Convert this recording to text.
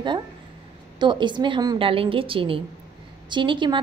तो इसमें हम डालेंगे चीनी। चीनी की मात्रा।